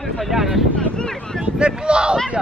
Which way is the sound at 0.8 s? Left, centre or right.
Left.